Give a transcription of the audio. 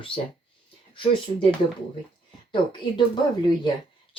Що сюди додати? Так, і добавлю я.